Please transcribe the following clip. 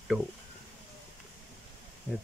2.